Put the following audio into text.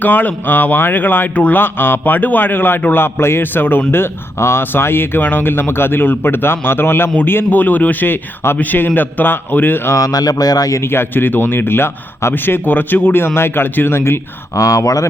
ക്കാളും വാഴകളായിട്ടുള്ള പടുവാഴകളായിട്ടുള്ള players അവിടെ ഉണ്ട്. സായിയൊക്കെ വേണമെങ്കിൽ നമുക്ക് അതിൽ ഉൾപ്പെടുത്താം. മാത്രമല്ല മുടിയൻ പോലും ഒരുപക്ഷെ അഭിഷേകിന്റെ അത്ര ഒരു നല്ല പ്ലെയറായി എനിക്ക് ആക്ച്വലി തോന്നിയിട്ടില്ല. അഭിഷേക് കുറച്ചുകൂടി നന്നായി കളിച്ചിരുന്നെങ്കിൽ വളരെ.